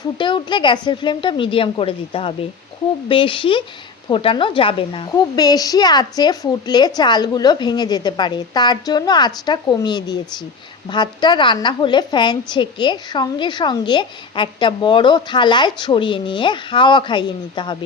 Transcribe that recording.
ফুটে উঠলে গ্যাসের ফ্লেমটা মিডিয়াম করে দিতে হবে, খুব বেশি ফোটানো যাবে না। খুব বেশি আঁচে ফুটলে চালগুলো ভেঙে যেতে পারে, তার জন্য আঁচটা কমিয়ে দিয়েছি। ভাতটা রান্না হলে ফ্যান ছেঁকে সঙ্গে সঙ্গে একটা বড় থালায় ছড়িয়ে নিয়ে হাওয়া খাইয়ে নিতে হবে।